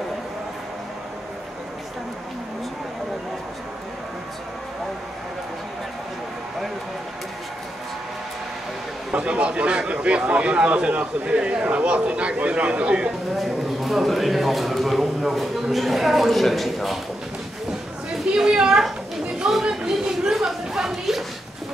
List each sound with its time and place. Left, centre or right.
9.1 s a man's voice: centre
13.4 s a man's voice: centre
18.3 s a woman's voice: centre
19.4 s a sound: centre